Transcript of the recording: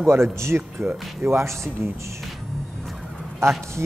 Agora, dica, eu acho o seguinte, aqui.